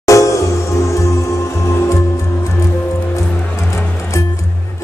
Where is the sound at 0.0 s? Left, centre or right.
Left.